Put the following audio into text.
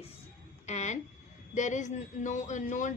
And there is no